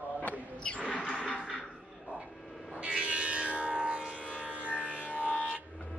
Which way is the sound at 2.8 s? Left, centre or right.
Right.